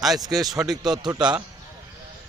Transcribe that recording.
আজকে সঠিক তথ্যটা।